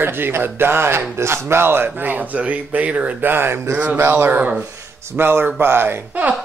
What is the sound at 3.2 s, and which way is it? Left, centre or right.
Speech, right.